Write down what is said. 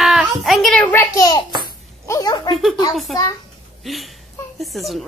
I'm gonna wreck it. Hey, don't wreck Elsa. This isn't.